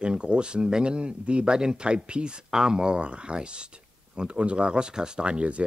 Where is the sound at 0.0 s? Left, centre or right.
Centre.